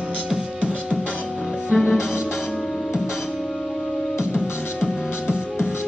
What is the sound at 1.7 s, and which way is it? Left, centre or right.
Music, centre.